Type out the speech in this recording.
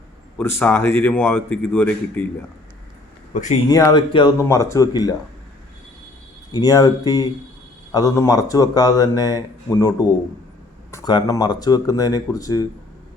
ഒരു സാഹചര്യമോ ആ വ്യക്തിക്ക് ഇതുവരെ കിട്ടിയില്ല. പക്ഷേ ഇനി ആ വ്യക്തി അതൊന്നും മറച്ചു വെക്കില്ല. ഇനി ആ വ്യക്തി അതൊന്നും മറച്ചു വെക്കാതെ തന്നെ മുന്നോട്ട് പോകും. കാരണം മറച്ചു വെക്കുന്നതിനെക്കുറിച്ച്